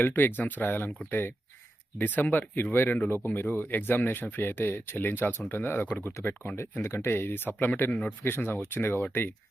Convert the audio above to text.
L2 exams రాయాలనుకుంటే December 22 లోపు మీరు examination fee అయితే చెల్లించాల్సి ఉంటుంది. అదొకటి గుర్తుపెట్టుకోండి. ఎందుకంటే ఇది సప్లిమెంటరీ నోటిఫికేషన్ వచ్చింది కాబట్టి.